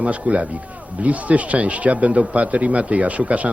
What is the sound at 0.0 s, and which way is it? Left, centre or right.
Speech, right.